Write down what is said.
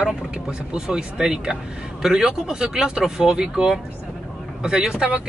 Porque pues se puso histérica. Pero yo como soy claustrofóbico, o sea, yo estaba que